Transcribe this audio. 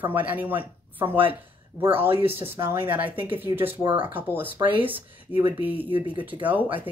From what we're all used to smelling, that I think if you just wore a couple of sprays, you'd be good to go. I think.